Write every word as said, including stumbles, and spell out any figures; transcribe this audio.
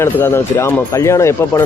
கல்யாணத்துக்காக இருந்தாலும் சரி. ஆமாம், கல்யாணம் எப்போ பண்ண.